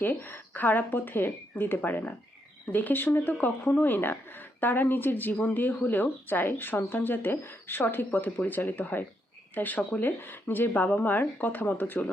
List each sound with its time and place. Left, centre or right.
0.0 s speech: left